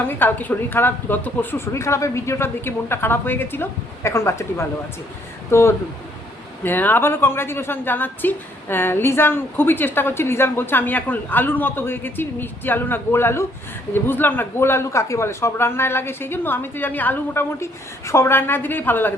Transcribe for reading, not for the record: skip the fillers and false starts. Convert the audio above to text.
সঙ্গে। কালকে শরীর খারাপ, গত পরশু শরীর খারাপের ভিডিওটা দেখে মনটা খারাপ হয়ে গেছিলো, এখন বাচ্চাটি ভালো আছে। তো আবারও কংগ্রাচুলেশন জানাচ্ছি। লিজান খুবই চেষ্টা করছে। লিজান বলছে আমি এখন আলুর মতো হয়ে গেছি, মিষ্টি আলু না গোল আলু, যে বুঝলাম না গোল আলু কাকে বলে, সব রান্নায় লাগে সেই জন্য। আমি তো জানি আলু মোটামুটি সব রান্নায় দিলেই ভালো লাগে।